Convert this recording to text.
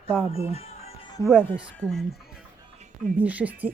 Пабу Wetherspoon. В більшості.